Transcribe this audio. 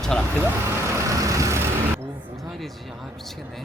잘 안 되나? 뭐 사야 되지? 아, 미치겠네.